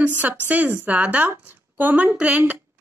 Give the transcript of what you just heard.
सबसे ज्यादा common trend.